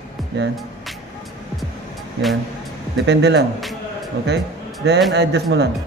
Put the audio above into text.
Yan. Yan. Depende lang. Okay? Then, adjust mo lang.